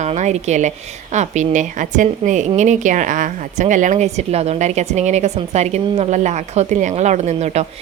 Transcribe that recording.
കാണാതിരിക്കുകയല്ലേ. പിന്നെ അച്ഛൻ ഇങ്ങനെയൊക്കെയാണ്, അച്ഛൻ കല്യാണം കഴിച്ചിട്ടില്ല, അതുകൊണ്ടായിരിക്കും അച്ഛൻ ഇങ്ങനെയൊക്കെ സംസാരിക്കുന്നു എന്നുള്ള ലാഘവത്തിൽ ഞങ്ങളവിടെ നിന്നു കേട്ടോ.